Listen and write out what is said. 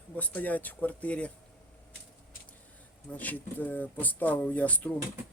Бо стоять в квартирі. Значить, поставив я струм.